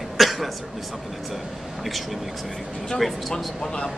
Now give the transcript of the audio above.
That's certainly something that's extremely exciting. It's great for students. One album.